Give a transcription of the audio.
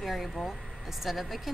Variable instead of a